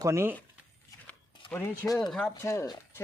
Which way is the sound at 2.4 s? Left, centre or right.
Centre.